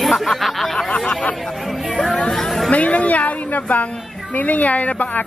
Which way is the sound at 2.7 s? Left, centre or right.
Left.